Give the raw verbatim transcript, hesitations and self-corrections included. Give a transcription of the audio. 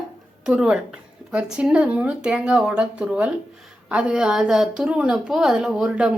துருவல், ஒரு சின்ன முழு தேங்காவோட துருவல். அது அதை துருவினப்போ அதில் ஒரு டம்.